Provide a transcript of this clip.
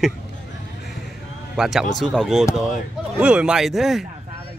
Quan trọng là sút vào gôn thôi. Ui ôi mày thế.